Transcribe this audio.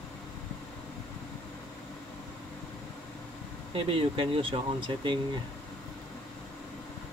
Maybe you can use your own setting.